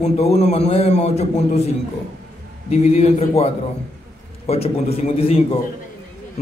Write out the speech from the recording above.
1 más 9 más 8.5 dividido entre 4, 8.55.